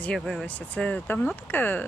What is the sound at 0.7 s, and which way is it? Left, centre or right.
Speech, centre.